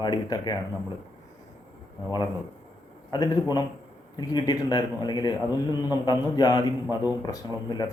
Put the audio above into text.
പാടിയിട്ടൊക്കെയാണ് നമ്മൾ വളർന്നത്. അതിന്റെ ഒരു ഗുണം എനിക്ക് കിട്ടിയിട്ടുണ്ടായിരുന്നു. അല്ലെങ്കിൽ അതിൽ നിന്നും നമുക്കന്ന് ജാതിയും മതവും പ്രശ്നങ്ങളൊന്നുമില്ലാത്ത.